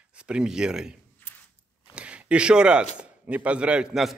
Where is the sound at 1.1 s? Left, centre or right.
Left.